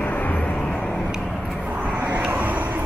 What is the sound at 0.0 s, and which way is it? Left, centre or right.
Vehicle, left.